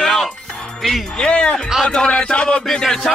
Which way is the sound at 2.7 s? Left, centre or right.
Centre.